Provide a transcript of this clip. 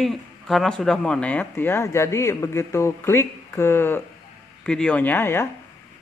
Karena sudah monet ya, jadi begitu klik ke videonya ya.